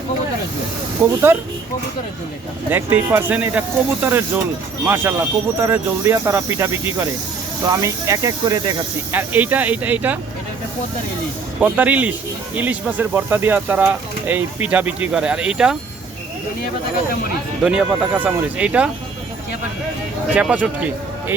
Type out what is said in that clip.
কবুতর দেখতেই পারছেন, এটা কবুতরের ঝোল। মাশাল্লাহ, কবুতরের ঝোল দিয়া তারা পিঠা বিক্রি করে। তো আমি এক এক করে দেখাচ্ছি। আর এইটা এইটা এইটা পদ্মার ইলিশ, ইলিশ মাছের ভর্তা দিয়া তারা এই পিঠা বিক্রি করে। আর এইটা ধনিয়া পাতা, কাঁচামরিচ। এইটা চেপা চুটকি।